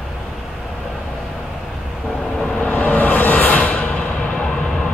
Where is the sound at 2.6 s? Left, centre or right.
Left.